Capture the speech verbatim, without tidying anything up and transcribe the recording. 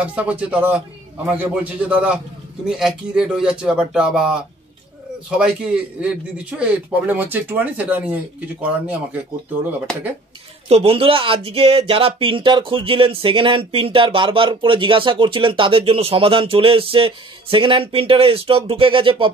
ব্যবসা করছে তারা আমাকে বলছে যে দাদা তুমি একই রেট হয়ে যাচ্ছে ব্যাপারটা, বা সবাইকে রেট দিয়ে দিচ্ছ, এই প্রবলেম হচ্ছে একটুখানি, সেটা নিয়ে কিছু করার নেই, আমাকে করতে হলো ব্যাপারটাকে। তো বন্ধুরা, আজকে যারা প্রিন্টার খুঁজছিলেন, second hand printer বারবার করে জিজ্ঞাসা করছিলেন, তাদের জন্য সমাধান চলে এসেছে। সেকেন্ড হ্যান্ড প্রিন্টারের স্টক ঢুকে গেছে।